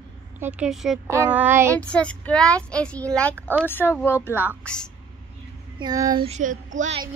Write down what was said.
Like and subscribe. And subscribe if you like also Roblox. No, subscribe.